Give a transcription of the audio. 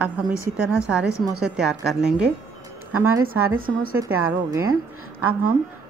अब हम इसी तरह सारे समोसे तैयार कर लेंगे। हमारे सारे समोसे तैयार हो गए हैं। अब हम